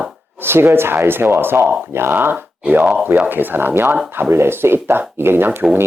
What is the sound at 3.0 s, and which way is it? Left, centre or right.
Speech, right.